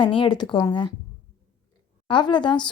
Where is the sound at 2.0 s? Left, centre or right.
Centre.